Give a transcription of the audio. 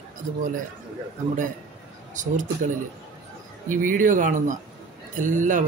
അതുപോലെ നമ്മുടെ സുഹൃത്തുക്കളിൽ, ഈ വീഡിയോ കാണുന്ന എല്ലാവരും.